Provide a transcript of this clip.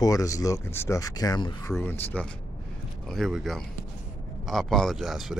Reporters look and stuff, camera crew and stuff. Oh, here we go. I apologize for